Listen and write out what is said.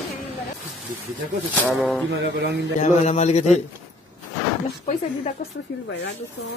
क्यामेरामा अलिकति। पैसा दिँदा कस्तो फिल भइरहेको छ?